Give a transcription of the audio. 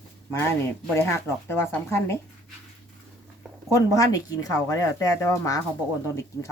หมาเนี่ยบ่ได้ฮักหรอกแต่ว่าสำคัญเด้ คนบ่ทันได้กินข้าวก็แล้วแต่ว่าหมาของป้าอ้วนต้องได้กินข้าว